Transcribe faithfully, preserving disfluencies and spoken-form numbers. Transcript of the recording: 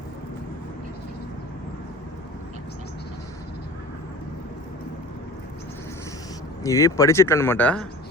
ఇవి పడి చెట్లు అనమాట.